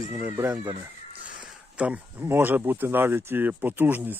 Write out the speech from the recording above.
Різними брендами. Там може бути навіть і потужність.